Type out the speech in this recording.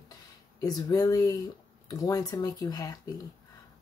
Is really going to make you happy.